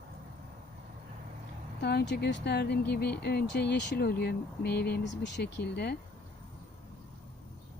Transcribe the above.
Daha önce gösterdiğim gibi önce yeşil oluyor meyvemiz bu şekilde.